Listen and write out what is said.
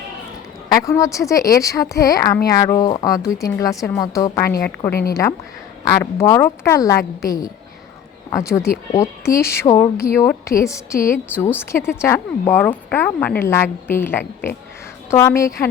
এখন হচ্ছে যে এর সাথে আমি আরও 2-3 গ্লাসের মতো পানি অ্যাড করে নিলাম। আর বরফটা লাগবেই, যদি অতি স্বর্গীয় টেস্টি জুস খেতে চান বরফটা মানে লাগবেই লাগবে। তো আমি এখানে।